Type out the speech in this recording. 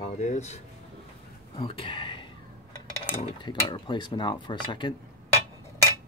How it is. Okay. We'll take our replacement out for a second.